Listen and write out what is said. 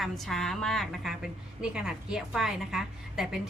ำช้ามากนะคะ เป็นนี่ขนาดเกี้ยฝ้ายนะคะ แต่เป็น